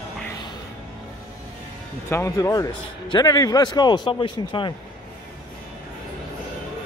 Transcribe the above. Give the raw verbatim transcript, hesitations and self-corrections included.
Talented artist. Genevieve, let's go. Stop wasting time.